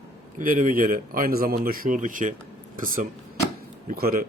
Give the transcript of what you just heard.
İleri ve geri. Aynı zamanda şuradaki kısım yukarı.